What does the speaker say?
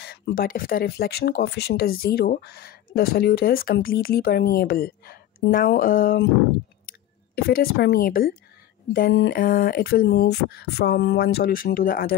But if the reflection coefficient is 0, the solute is completely permeable. Now, if it is permeable, then it will move from one solution to the other.